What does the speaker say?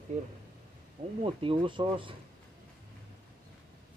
Un multiusos.